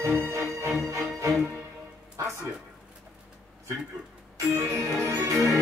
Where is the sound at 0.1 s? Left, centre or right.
Right.